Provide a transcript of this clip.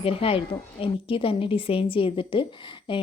ആഗ്രഹമായിരുന്നു എനിക്ക് തന്നെ ഡിസൈൻ ചെയ്തിട്ട്.